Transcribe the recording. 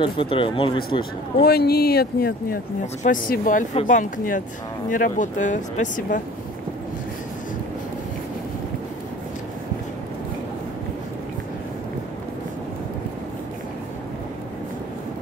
Альфа Travel, может быть, слышали. Ой, нет, нет, нет, нет. Спасибо. Альфа-банк нет. Не работаю. Спасибо.